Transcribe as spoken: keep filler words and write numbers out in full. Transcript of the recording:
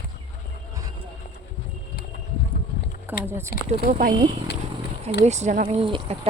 কাজ আছে। টোটো পাইনি, I wish যেন আমি একটা।